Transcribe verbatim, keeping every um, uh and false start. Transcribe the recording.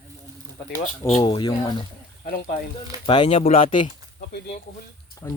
Yung patiwa. Oo, yung ano. Anong pain? Pain niya bulate. Ah, pwede yung kuhol.